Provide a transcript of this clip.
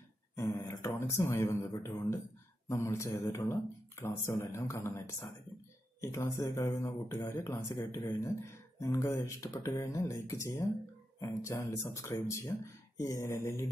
ഇലക്ട്രോണിക്സുമായി ബന്ധപ്പെട്ടുകൊണ്ട് നമ്മൾ ചെയ്തിട്ടുള്ള ക്ലാസ്സുകളെല്ലാം കാണാനായിട്ട് സാധിക്കും. ഈ ക്ലാസ് കേൾക്കുന്ന കൂട്ടുകാർ ക്ലാസ് കേട്ട് കഴിഞ്ഞാൽ നിങ്ങൾക്ക് ഇഷ്ടപ്പെട്ട് കഴിഞ്ഞാൽ ലൈക്ക് ചെയ്യുക, ചാനൽ സബ്സ്ക്രൈബ് ചെയ്യുക. ഈ LED.